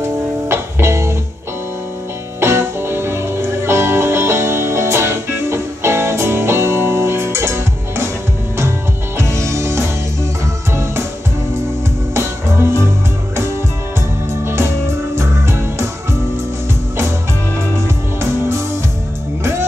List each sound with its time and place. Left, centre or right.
0.0 s music: right
2.4 s music: right
9.2 s music: right
12.1 s music: right
14.4 s music: right